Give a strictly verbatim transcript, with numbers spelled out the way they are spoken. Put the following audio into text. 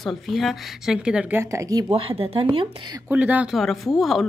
فيها، عشان كده رجعت أجيب واحدة تانية. كل ده هتعرفوه هقول.